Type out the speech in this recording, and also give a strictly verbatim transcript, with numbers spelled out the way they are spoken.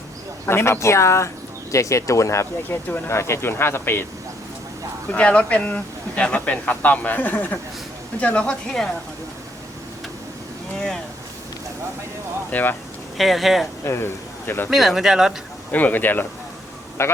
อันนี้เป็นเกียร์ เกียร์ K-Tune ครับ เกียร์ K-Tune นะอ่า ครับ K-Tune ห้า speed กุญแจรถเป็น กุญแจรถเป็น custom ฮะ กุญแจรถโคตรเท่อะขอดูนี่ ใช่ปะ เท่เท่ เออกุญแจรถ ไม่เหมือนกุญแจรถ ไม่เหมือนกุญแจรถ